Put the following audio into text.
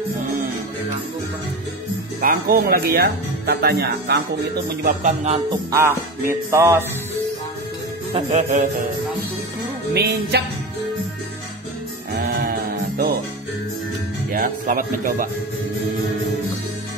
Kangkung lagi ya, katanya kangkung itu menyebabkan ngantuk. Ah, mitos. Mincak. Nah, tuh. Ya, selamat mencoba.